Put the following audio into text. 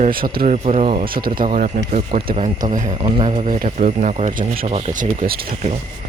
শত্রুর উপরও শত্রুতা করে আপনি প্রয়োগ করতে পারেন। তবে হ্যাঁ, অন্যায়ভাবে এটা প্রয়োগ না করার জন্য সবার কাছে রিকোয়েস্ট থাকলো।